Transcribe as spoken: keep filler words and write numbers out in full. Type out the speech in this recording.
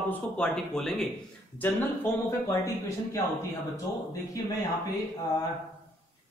उसको क्वाड्रेटिक बोलेंगे। General form of a quadratic equation क्या होती है बच्चों, देखिए मैं यहाँ पे आ,